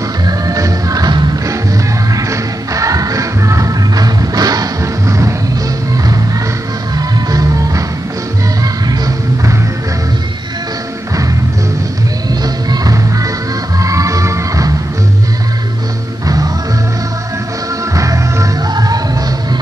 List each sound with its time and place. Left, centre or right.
0.3 s music: right
2.1 s music: right
7.0 s music: right
8.8 s music: right
12.6 s music: right
17.9 s music: right